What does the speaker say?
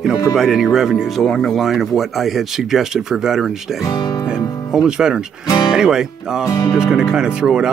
provide any revenues along the line of what I had suggested for Veterans Day and homeless veterans. Anyway, I'm just going to kind of throw it out.